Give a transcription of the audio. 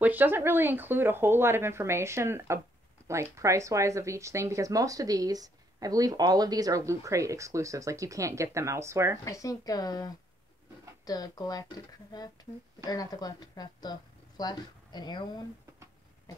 Which doesn't really include a whole lot of information, like price-wise of each thing, because most of these, I believe all of these are Loot Crate exclusives. Like, you can't get them elsewhere. I think the Galacticraft, or not the Galacticraft, the Flash and Arrow one. I